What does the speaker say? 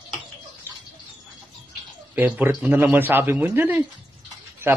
Favorite mo na naman sabi mo niyan eh.